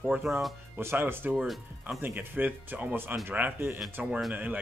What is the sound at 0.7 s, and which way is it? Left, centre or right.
Speech, right.